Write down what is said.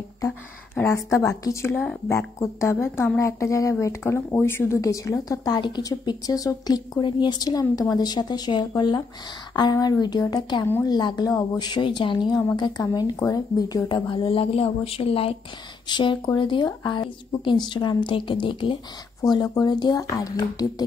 একটা রাস্তা বাকি ছিল, ব্যাক করতে হবে। তো আমরা একটা জায়গায় ওয়েট করলাম, ওই শুধু গেছিলো। তো তারই কিছু পিকচার্স ও ক্লিক করে নিয়ে এসেছিলো, আমি তোমাদের সাথে শেয়ার করলাম। আর আমার ভিডিওটা কেমন লাগলো অবশ্যই জানিও আমাকে কমেন্ট করে। ভিডিওটা ভালো লাগলে অবশ্যই লাইক শেয়ার করে দিও, আর ফেসবুক ইনস্টাগ্রাম থেকে দেখলে ফলো করে দিও, আর ইউটিউব থেকে।